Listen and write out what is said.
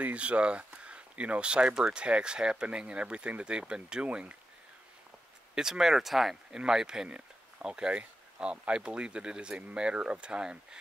These, you know, cyber attacks happening and everything that they've been doing, it's a matter of time, in my opinion, okay? I believe that it is a matter of time.